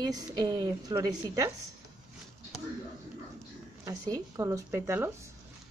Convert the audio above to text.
Mis florecitas, así, con los pétalos.